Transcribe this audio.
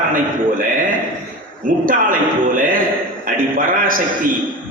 போல, முட்டாளை போல, அடி பராசக்தி.